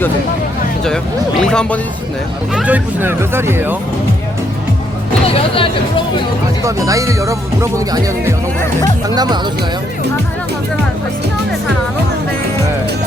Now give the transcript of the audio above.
가세요? 진짜요? 인사 한번 해주실 수 있나요? 진짜 이쁘시네요. 몇 살이에요? 여자한테 물어보면 아, 죄송합니다. 나이를 여러 번 물어보는 게 아니었는데 여성분한테. 강남은 안 오시나요? 아, 강남 가지만 저희 시험에 잘 안 오는데. 네.